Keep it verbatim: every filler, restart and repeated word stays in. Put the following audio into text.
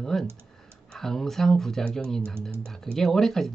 항상 부작용이 남는다. 그게 오래까지.